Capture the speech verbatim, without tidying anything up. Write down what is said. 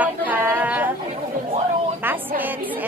Ka baskets.